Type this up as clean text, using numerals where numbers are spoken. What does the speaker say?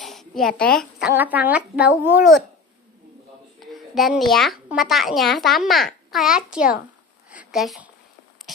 Dia teh sangat-sangat bau mulut. Dan dia matanya sama kayak Acil, guys.